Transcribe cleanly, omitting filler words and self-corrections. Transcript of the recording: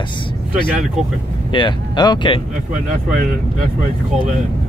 It's like that cooking. Yeah. Oh, okay. That's why it's called that.